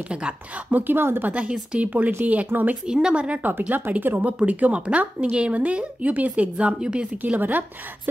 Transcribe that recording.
முக்கியமாக வந்து பார்த்தா history, polity, economics இந்த மாதிரியான டாபிக்லாம் படிக்க ரொம்ப பிடிக்கும் அப்படின்னா நீங்கள் வந்து UPSC exam, UPSC கீழே வர